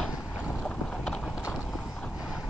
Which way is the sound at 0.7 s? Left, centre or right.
Centre.